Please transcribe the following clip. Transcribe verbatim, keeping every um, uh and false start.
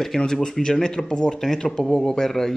Perché non si può spingere né troppo forte né troppo poco per.